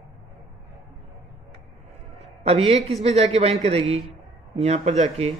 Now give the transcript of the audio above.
अब ये किस पे जाके बाइंड करेगी, यहाँ पर जाके।